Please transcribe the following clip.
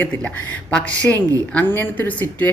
അറിയത്തില്ല. പക്ഷേങ്കിൽ അങ്ങനത്തെ ഒരു സിറ്റുവേഷൻ.